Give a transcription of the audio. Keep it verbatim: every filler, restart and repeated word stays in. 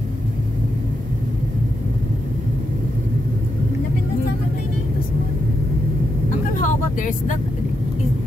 Napintas sa anak din eh. Uncle, how about there? Is that is,